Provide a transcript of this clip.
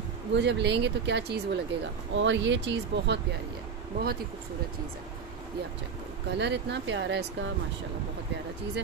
वो जब लेंगे तो क्या चीज़ वो लगेगा। और ये चीज़ बहुत प्यारी है, बहुत ही खूबसूरत चीज़ है। ये आप चेक करो, कलर इतना प्यारा है इसका, माशाल्लाह बहुत प्यारा चीज़ है।